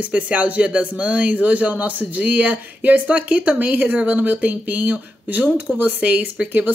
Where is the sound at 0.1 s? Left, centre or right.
Right.